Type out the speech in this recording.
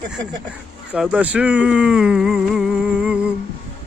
Kardeşim.